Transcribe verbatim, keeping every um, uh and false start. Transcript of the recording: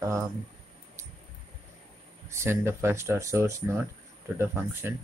um, send the first or source node to the function.